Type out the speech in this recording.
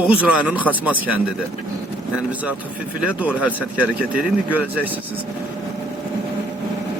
Oğuz rayonunun Xaçmaz kəndidir. Yəni biz artıq Filfiliyə doğru hərçənd ki hərəkət edirik, indi görəcəksiniz siz.